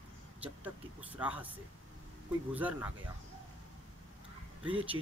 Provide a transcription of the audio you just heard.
जब तक कि उस राह से कोई गुजर ना गया हो। प्रिय चीज़।